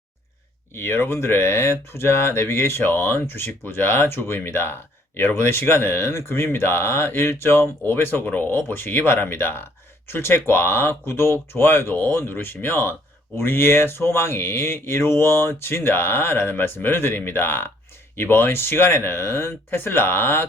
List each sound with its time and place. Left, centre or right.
0.7 s speech: left